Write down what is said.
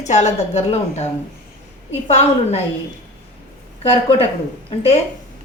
చాలా దగ్గరలో ఉంటాము. ఈ పాములు ఉన్నాయి. కర్కోటకుడు అంటే.